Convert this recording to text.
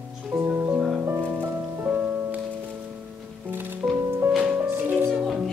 식기치우고.